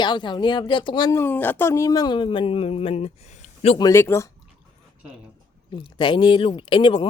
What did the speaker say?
เอาแถวเนี้ยเดี๋ยวตรงนั้นมั่งเอาต้นนี้มั่งมันลูกมันเล็กเนาะ ใช่ครับ แต่อันนี้ลูกไอ้นี่บอก